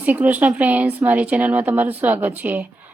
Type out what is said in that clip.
Shri Krishna friends, મારી ચેનલમાં તમારું સ્વાગત છે.